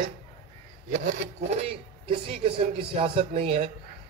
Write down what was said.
यहाँ पे कोई किसी किस्म की सियासत नहीं है।